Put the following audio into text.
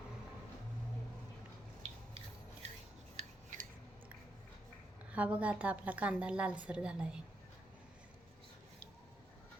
हा बघा, आता आपला कांदा लालसर झाला आहे.